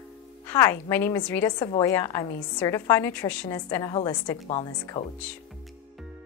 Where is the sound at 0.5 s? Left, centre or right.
Centre.